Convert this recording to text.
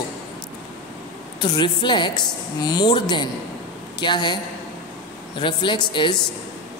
तो reflex more than क्या है? Reflex is